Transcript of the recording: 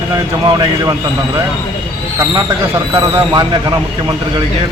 ಜಮಾವಣೆ ಆಗಿದ್ದೀವಿ ಅಂತಂತಂದರೆ, ಕರ್ನಾಟಕ ಸರ್ಕಾರದ ಮಾನ್ಯ ಘನ ಮುಖ್ಯಮಂತ್ರಿಗಳಿಗೆ.